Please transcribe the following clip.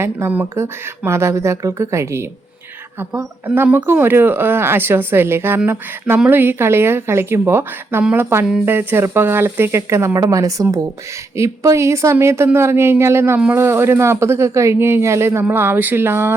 നമുക്ക് മാതാപിതാക്കൾക്ക് കഴിയും. അപ്പോൾ നമുക്കും ഒരു ആശ്വാസമല്ലേ? കാരണം നമ്മൾ ഈ കളിയൊക്കെ കളിക്കുമ്പോൾ നമ്മൾ പണ്ട് ചെറുപ്പകാലത്തേക്കൊക്കെ നമ്മുടെ മനസ്സും പോവും. ഇപ്പോൾ ഈ സമയത്തെന്ന് പറഞ്ഞു കഴിഞ്ഞാൽ നമ്മൾ ഒരു 40ഒക്കെ കഴിഞ്ഞ് കഴിഞ്ഞാൽ നമ്മൾ ആവശ്യമില്ലാത്ത.